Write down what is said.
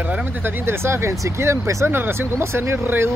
Verdaderamente estaría interesadas en siquiera empezar una relación con vos, se han ir.